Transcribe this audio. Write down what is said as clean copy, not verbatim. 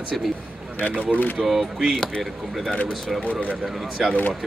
Mille. Mi hanno voluto qui per completare questo lavoro che abbiamo iniziato qualche